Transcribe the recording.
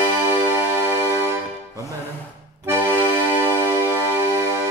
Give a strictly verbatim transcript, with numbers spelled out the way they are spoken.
Va bene?